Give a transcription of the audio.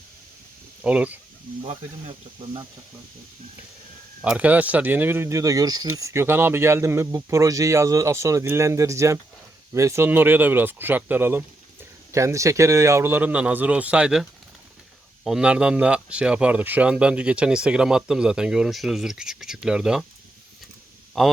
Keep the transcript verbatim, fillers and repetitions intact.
Olur. Bakıcı mı yapacaklar, ne yapacaklar? Arkadaşlar yeni bir videoda görüşürüz. Gökhan abi geldin mi? Bu projeyi az, az sonra dillendireceğim. Ve sonun oraya da biraz kuş aktaralım. Kendi şekeri yavrularımdan hazır olsaydı onlardan da şey yapardık. Şu an ben geçen Instagram'a attım zaten. Görmüşsünüzdür küçük küçükler daha. Ama